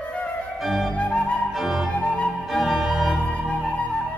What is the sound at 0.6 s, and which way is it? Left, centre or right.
Flute, centre.